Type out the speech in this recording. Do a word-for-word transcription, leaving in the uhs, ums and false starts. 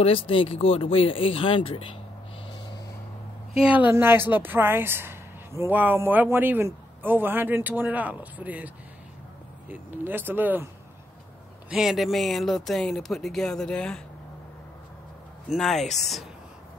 This thing could go up the weight of eight hundred. Yeah, a little nice little price from Walmart. It wasn't even over a hundred and twenty dollars for this. That's the little handyman little thing to put together there. Nice.